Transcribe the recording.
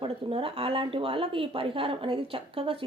పడుతున్నారో అలాంటి వాళ్ళకు ఈ పరిహారం అనేది చక్కగా.